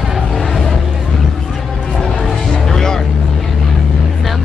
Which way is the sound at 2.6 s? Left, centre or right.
Centre.